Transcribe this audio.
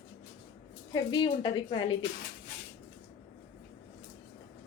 Heavy ఉంటుంది quality.